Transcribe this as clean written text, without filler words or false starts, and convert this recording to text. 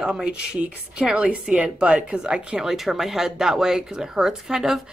On my cheeks. Can't really see it, but because I can't really turn my head that way because it hurts kind of.